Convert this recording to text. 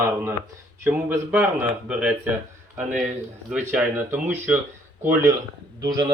Чому безбарвна береться, а не звичайна? Тому що колір дуже